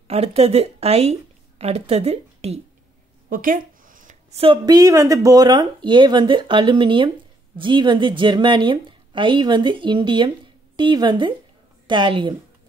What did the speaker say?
அடுத்தது ஐ, அடுத்தது D. Okay, so B வந்து போரான், ஏ வந்து அலுமினியம், ஜி வந்து ஜெர்மானியம், ஐ வந்து இண்டியம், டி வந்து தாலியம்.